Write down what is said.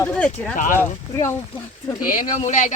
ఏమో మూడే.